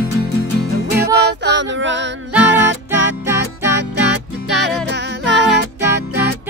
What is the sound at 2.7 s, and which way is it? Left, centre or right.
Music, right.